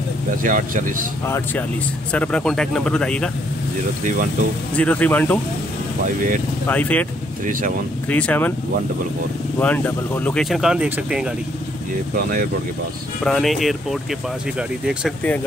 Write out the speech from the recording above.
वैसे 840। 840। सर अपना contact number बताइएगा। 0312 0312 58 58 37 37 144 144। लोकेशन कहाँ देख सकते हैं गाड़ी? ये पुराना एयरपोर्ट के पास। पुराने एयरपोर्ट के पास ये गाड़ी देख सकते हैं।